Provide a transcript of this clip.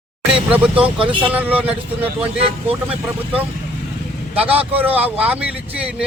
ప్రభుత్వం కనుసన్నల్లో నడుస్తున్నటువంటి కూటమి ప్రభుత్వం దగాకోరు హామీలు ఇచ్చి.